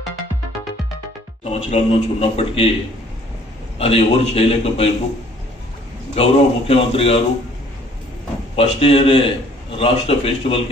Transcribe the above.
సంవత్సరాల నుంచి ఉన్నప్పటికీ అది ఎవరు చేయలేకపోయినారు. గౌరవ ముఖ్యమంత్రి గారు ఫస్ట్ ఇయరే రాష్ట్ర ఫెస్టివల్.